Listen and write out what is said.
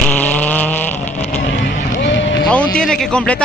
Aún tiene que completar.